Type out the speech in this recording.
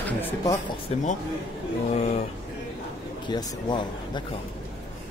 Connaissez pas forcément, qui est assez. Waouh, d'accord.